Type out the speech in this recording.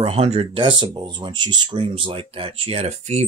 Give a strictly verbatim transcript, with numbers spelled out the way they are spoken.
a hundred decibels when she screams like that. She had a fever.